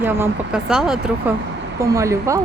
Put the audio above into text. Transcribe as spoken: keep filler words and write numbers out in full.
Я вам показала, трохи помалювала.